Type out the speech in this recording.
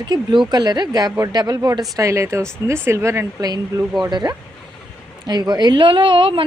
Blue colour gap double border style అయితే వస్తుంది. Silver and plain blue border. ఇదిగో ఎల్లోలో.